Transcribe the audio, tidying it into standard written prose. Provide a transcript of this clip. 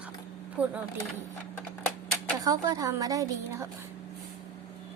พูดออกดี แต่เขาก็ทำมาได้ดีนะครับ